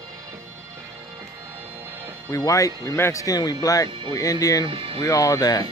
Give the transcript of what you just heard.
We white, we Mexican, we black, we Indian, we all that.